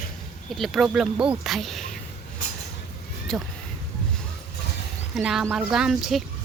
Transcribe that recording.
એટલે પ્રોબ્લેમ બહુ થાય. જો, અને આ મારું ગામ છે.